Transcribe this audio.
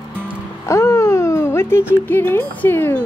Oh, what did you get into?